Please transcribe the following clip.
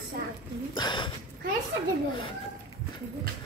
Конечно, добиваю.